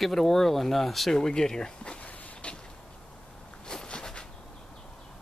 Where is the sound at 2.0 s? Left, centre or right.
Centre.